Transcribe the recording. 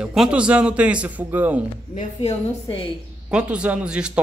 Quantos anos tem esse fogão? Meu filho, eu não sei. Quantos anos de história?